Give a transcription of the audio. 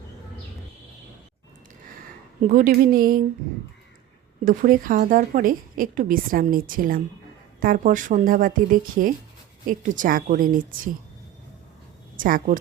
Good evening. দুপুরে খাওয়া দাওয়ার পরে একটু বিশ্রাম নিচ্ছিলাম, তারপর সন্ধ্যাবাতি দেখিয়ে একটু চা করে নিচ্ছি। চা।